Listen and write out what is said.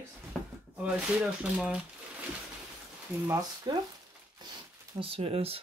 Aber ich sehe da schon mal die Maske. Das hier ist.